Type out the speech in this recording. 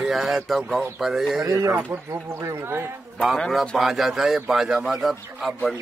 आया तब गाँव पर ये यहाँ पर धूप हो गई उनको। बांकुड़ा बाजा था, ये बाजा में था अब बन।